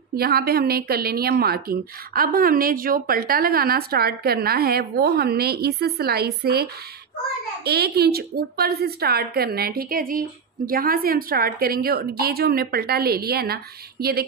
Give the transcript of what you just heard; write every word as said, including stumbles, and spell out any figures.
यहाँ पे हमने कर लेनी है मार्किंग। अब हमने जो पलटा लगाना स्टार्ट करना है वो हमने इस सिलाई से एक इंच ऊपर से स्टार्ट करना है, ठीक है जी। यहाँ से हम स्टार्ट करेंगे और ये जो हमने पलटा ले लिया है ना, ये देखिए।